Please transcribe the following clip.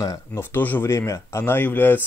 Но в то же время она является